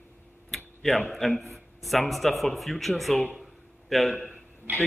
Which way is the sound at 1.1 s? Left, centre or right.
Centre.